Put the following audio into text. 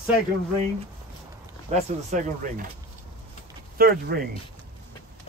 Second ring. That's the second ring. Third ring.